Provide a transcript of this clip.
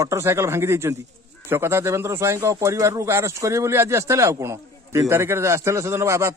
Motor cycle ଭାଙ୍ଗି ଦେଇଛନ୍ତି। ସେ କଥା ଦେବେନ୍ଦ୍ର ସ୍ୱାଇଁଙ୍କ ପରିବାରରୁ ଆରେଷ୍ଟ କରିବେ ବୋଲି ଆଜି ଆସିଥିଲେ। ଆଉ କଣ, 3 ତାରିଖରେ ଆସିଥିଲେ ସେଦିନ ବାବା।